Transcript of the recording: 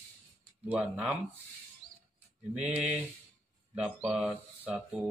26. Ini dapat satu